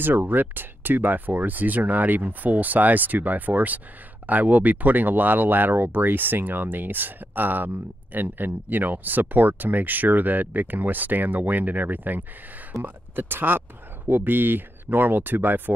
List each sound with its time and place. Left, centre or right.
0.0 s speech: right